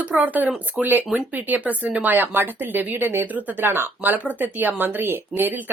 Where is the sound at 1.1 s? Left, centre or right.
Right.